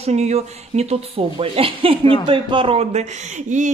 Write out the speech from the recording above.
У нее не тот соболь, не той породы. И